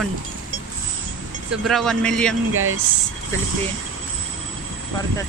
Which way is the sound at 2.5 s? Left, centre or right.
Right.